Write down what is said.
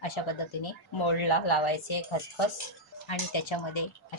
अशा पद्धतीने मोल्डला लावायचे खसखस आणि त्याच्यामध्ये.